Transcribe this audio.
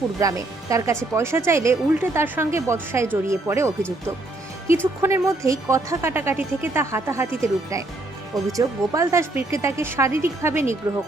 গ্রামে। তার কাছে পয়সা চাইলে উল্টে তার সঙ্গে বচসায় জড়িয়ে পড়ে অভিযুক্ত। কিছুক্ষণের মধ্যেই কথা কাটাকাটি থেকে তা হাতাহাতিতে রূপ নেয়। অভিযোগ, গোপাল দাস বিক্রেতাকে শারীরিকভাবে নিগ্রহ।